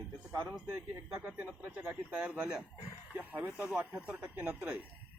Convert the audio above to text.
त्याचं कारणच ते आहे की एकदा का ते नत्राच्या गाठी तयार झाल्या की हवेचा जो 78% नत्र आहे.